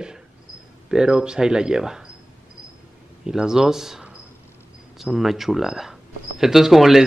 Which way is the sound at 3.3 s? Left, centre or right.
Centre.